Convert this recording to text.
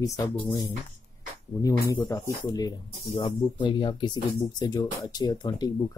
भी सब हुए हैं उन्हीं को टॉपिक को ले रहा हूँ। जो आप बुक में भी आप किसी के बुक से जो अच्छे ऑथेंटिक बुक।